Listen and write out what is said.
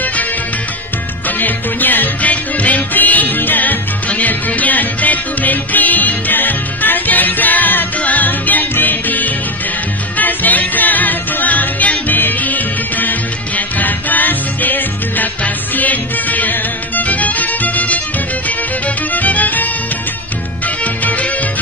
Con el puñal de tu mentira, con el puñal de tu mentira, has dejado a mi alma herida, has dejado a mi alma herida, me acabaste la paciencia.